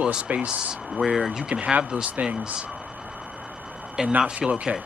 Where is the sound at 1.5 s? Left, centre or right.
Right.